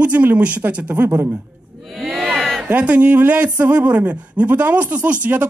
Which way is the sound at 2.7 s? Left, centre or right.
Right.